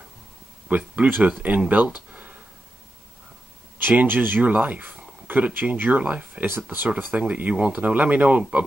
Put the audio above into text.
With Bluetooth inbuilt, changes your life. Could it change your life? Is it the sort of thing that you want to know? Let me know.